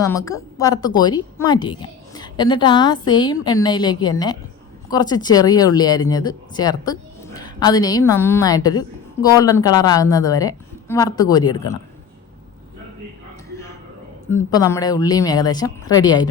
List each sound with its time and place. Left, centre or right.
0.0 s a woman's voice: centre
14.5 s a woman's voice: centre